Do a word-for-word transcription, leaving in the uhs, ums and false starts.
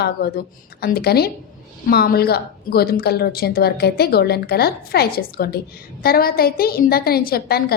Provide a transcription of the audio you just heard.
బాగోదు. అందుకని మామూలుగా గోధుమ కలర్ వచ్చేంత వరకు అయితే golden colour fry చేసుకోండి. తర్వాత అయితే ఇందాక నేను చెప్పాను కదా.